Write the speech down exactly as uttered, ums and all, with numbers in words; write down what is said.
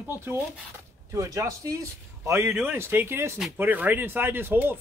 Simple tool to adjust these. All you're doing is taking this and you put it right inside this hole.